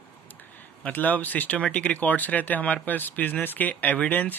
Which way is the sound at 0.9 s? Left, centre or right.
Left.